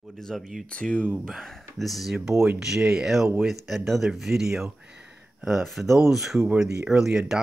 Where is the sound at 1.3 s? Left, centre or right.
Centre.